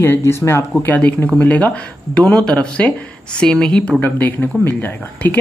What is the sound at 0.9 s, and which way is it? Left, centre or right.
A woman's voice, left.